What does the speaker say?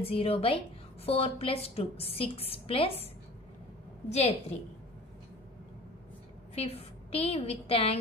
0 by 4 plus 2 6 plus J3 50 with.